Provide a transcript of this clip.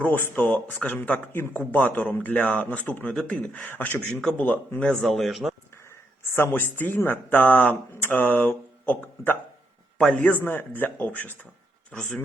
Просто, скажімо так, інкубатором для наступної дитини, а щоб жінка була незалежна, самостійна та полезна для общества. Розумієте?